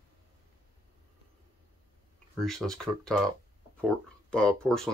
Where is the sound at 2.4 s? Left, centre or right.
Centre.